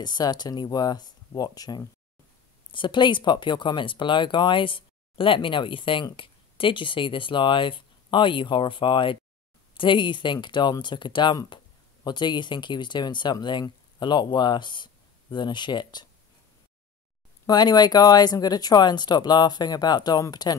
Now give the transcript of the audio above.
It's certainly worth watching. So please pop your comments below, guys. Let me know what you think. Did you see this live? Are you horrified? Do you think Dom took a dump? Or do you think he was doing something a lot worse than a shit? Well, anyway, guys, I'm going to try and stop laughing about Dom potentially.